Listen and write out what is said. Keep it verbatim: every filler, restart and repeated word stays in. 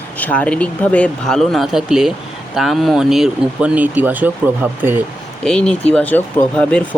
শারীরিকভাবে ভালো না থাকলে তা মনের উপর নেতিবাচক প্রভাব ফেলে। এই নেতিবাচক প্রভাবের।